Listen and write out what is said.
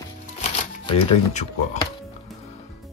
A-ラインチョコは。